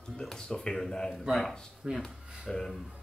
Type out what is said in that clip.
Little stuff here and there in the past. Yeah.